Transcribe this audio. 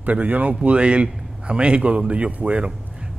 Pero yo no pude ir a México donde ellos fueron.